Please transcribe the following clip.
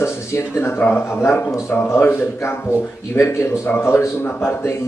Se sienten a hablar con los trabajadores del campo y ver que los trabajadores son una parte.